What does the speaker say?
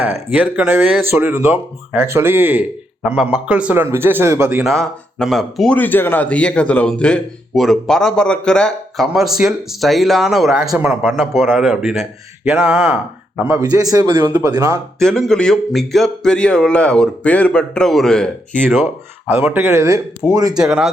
ஏற்கனவே சொல்லியிருந்தோம். ஆக்சுவலி நம்ம மக்கள் செல்வன் விஜய் சேதுபதி பார்த்தீங்கன்னா நம்ம பூரி ஜெகநாத் இயக்கத்தில் வந்து ஒரு பரபரக்கிற கமர்ஷியல் ஸ்டைலான ஒரு ஆக்ஷன் படம் பண்ண போகிறாரு அப்படின்னு. ஏன்னா நம்ம விஜய் சேதுபதி வந்து பார்த்திங்கன்னா தெலுங்குலேயும் மிகப்பெரிய உள்ள ஒரு பேர் பெற்ற ஒரு ஹீரோ. அது மட்டும் கிடையாது, பூரி ஜெகநாத்.